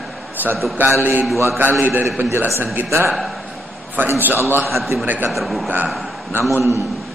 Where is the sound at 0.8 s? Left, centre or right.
Right.